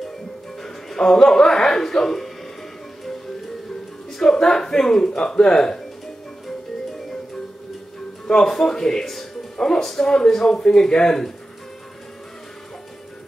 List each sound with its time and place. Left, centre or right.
0.6 s a man's voice: centre
4.2 s speech: centre
8.3 s speech: centre